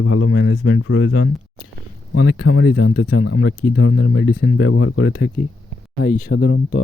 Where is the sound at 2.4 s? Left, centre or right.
Left.